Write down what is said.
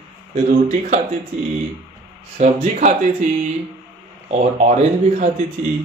रोटी खाती थी, सब्जी खाती थी और ऑरेंज भी खाती थी।